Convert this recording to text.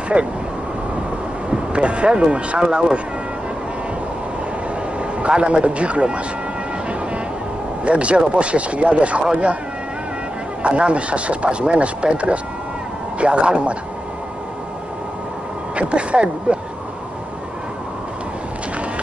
Πεθαίνουμε. Πεθαίνουμε σαν λαός. Κάναμε τον κύκλο μας. Δεν ξέρω πόσες χιλιάδες χρόνια ανάμεσα σε σπασμένες πέτρες και αγάλματα. Και πεθαίνουμε.